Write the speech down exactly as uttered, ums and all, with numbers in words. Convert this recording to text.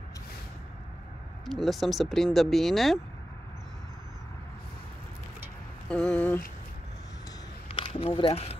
Lăsăm să prindă bine. Mm. Nu vrea.